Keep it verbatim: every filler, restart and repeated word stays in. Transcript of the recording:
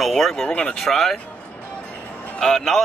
Work, but we're gonna try. Uh, now.